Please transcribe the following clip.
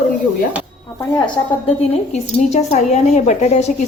करून घेऊया. आपण हे अशा पद्धतीने किसणीच्या साहाय्याने हे बटाटे असे.